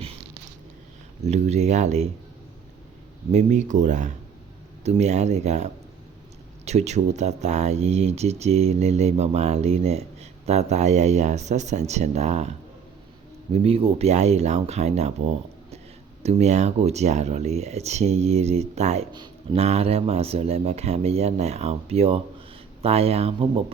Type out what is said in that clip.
လူတွေကလေ မိမိကိုယ်သာ သူများတွေက ချိုချိုသာသာ ယဉ်ယဉ်ကျေးကျေး လိမ်လိမ်မာမာလေးနဲ့ သာသာယာယာ ဆက်ဆံချင်တာ။ မိမိကို ပျားရည်လောင်းခိုင်းတာပေါ့။ သူများကိုကျတော့လေ အချဉ်ရည်တွေတိုက်၊ နားထဲမှာဆိုလဲ မခံမရပ်နိုင်အောင်ပြော၊ သာယာမှုမ